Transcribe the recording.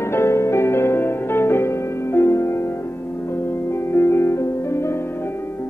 (no speech)